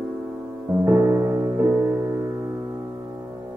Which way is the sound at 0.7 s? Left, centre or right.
Right.